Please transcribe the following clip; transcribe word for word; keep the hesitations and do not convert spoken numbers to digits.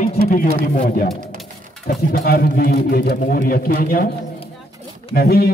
Miti bilioni moja katika ardhi ya Jamhuri ya Kenya, na hii.